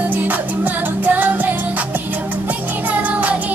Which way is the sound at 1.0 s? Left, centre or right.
Right.